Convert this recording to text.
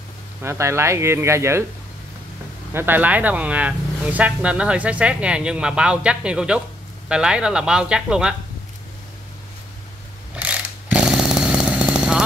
Tay lái ghiên ra giữ. Cái tay lái đó bằng sắt nên nó hơi sát sát nha, nhưng mà bao chắc nha cô chú. Tay lái đó là bao chắc luôn á. Đó.